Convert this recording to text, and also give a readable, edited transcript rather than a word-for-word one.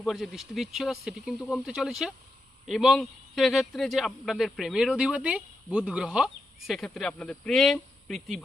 উপর যে দৃষ্টি দিচ্ছিল সেটি কিন্তু কমতে চলেছে এবং সেক্ষেত্রে যে আপনাদের প্রেমের অধিপতি বুধ গ্রহ, সেক্ষেত্রে আপনাদের প্রেম প্রীতি।